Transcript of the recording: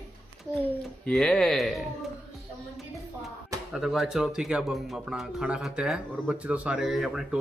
ये। तो गाइस चलो ठीक है, अब हम अपना खाना खाते हैं और बच्चे तो सारे गए अपने।